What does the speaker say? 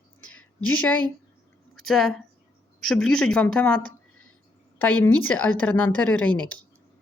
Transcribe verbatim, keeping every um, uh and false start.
Dzisiaj chcę przybliżyć Wam temat tajemnicy Alternanthery Reineckii.